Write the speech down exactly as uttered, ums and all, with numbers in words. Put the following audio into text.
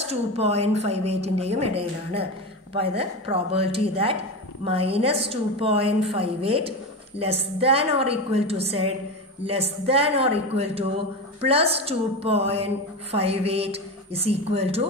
Two point five എയ്റ്റിന്റെയും ഇടയിലാണ്. അപ്പോൾ ഇത് probability that minus two point five eight less than or equal to z less than or equal to plus two point five eight is equal to.